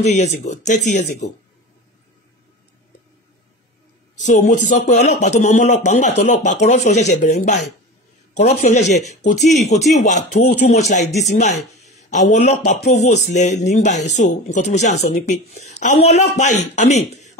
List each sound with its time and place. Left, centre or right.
0.0 s a man's voice: left
4.2 s a man's voice: left